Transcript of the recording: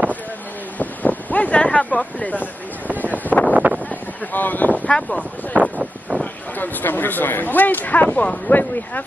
Where's that harbor place? Oh, Harbor. I don't understand what you're saying. Where is harbor? Where we have